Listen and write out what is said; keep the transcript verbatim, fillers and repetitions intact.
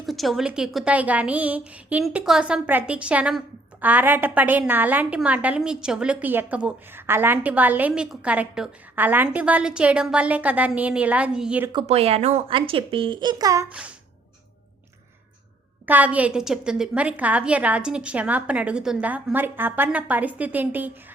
చెవులకి ఎక్కుతాయి కానీ ఇంటి కోసం ప్రతి క్షణం ఆరాటపడే నాలాంటి మాటలు మీ చెవులకు ఎక్కవు. అలాంటి వాళ్ళే మీకు కరెక్ట్. అలాంటి వాళ్ళు చేయడం వల్లే కదా నేను ఇలా ఇరుక్కుపోయాను అని చెప్పి ఇక కావ్య అయితే చెప్తుంది. మరి కావ్య రాజుని క్షమాపణ అడుగుతుందా? మరి అపర్ణ పరిస్థితి ఏంటి?